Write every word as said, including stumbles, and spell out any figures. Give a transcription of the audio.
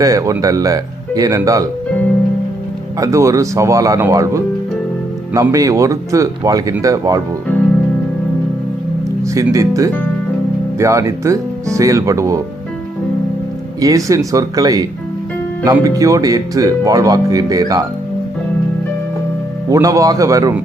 ஒன்றல்ல. ஏனென்றால் அது ஒரு சவாலான வாழ்வு, நம்மை ஒருத்து வாழ்கின்ற வாழ்வு. சிந்தித்து தியானித்து செயல்படுவோம். இயேசுவின் சொற்களை நம்பிக்கையோடு ஏற்று வாழ்வாக்குகின்றேனா? உணவாக வரும்.